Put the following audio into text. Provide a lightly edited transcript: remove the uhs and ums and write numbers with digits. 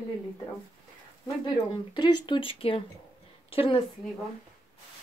Миллилитров. Мы берем 3 штучки чернослива.